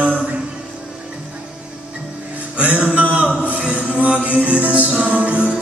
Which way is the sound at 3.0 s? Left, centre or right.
Right.